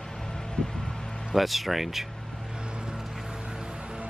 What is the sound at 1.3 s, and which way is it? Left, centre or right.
Speech, centre.